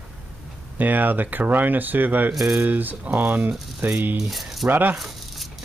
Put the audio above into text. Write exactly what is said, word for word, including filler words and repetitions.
Now the Corona servo is on the rudder.